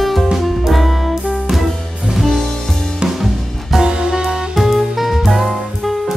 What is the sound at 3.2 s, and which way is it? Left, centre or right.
Music, centre.